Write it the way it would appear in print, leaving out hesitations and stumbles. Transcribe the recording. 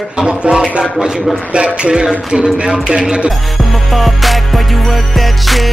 I'ma fall back while you work that chair. Do the damn thing like a I'ma fall back while you work that chair.